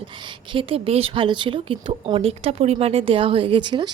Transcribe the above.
খেতে বেশ ভালো ছিল, কিন্তু অনেকটা পরিমাণে দেওয়া হয়ে গেছিলো।